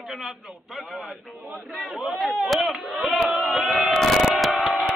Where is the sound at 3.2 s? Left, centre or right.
Right.